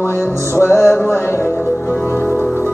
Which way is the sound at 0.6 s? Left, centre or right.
Left.